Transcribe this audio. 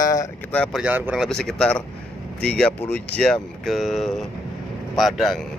Kita perjalanan kurang lebih sekitar 30 jam ke Padang.